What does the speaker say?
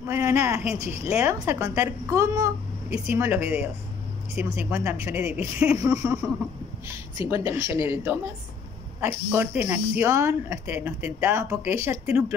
Bueno, nada, gente, le vamos a contar cómo hicimos los videos. Hicimos 50 millones de videos. 50 millones de tomas. A corte en acción, nos tentamos, porque ella tiene un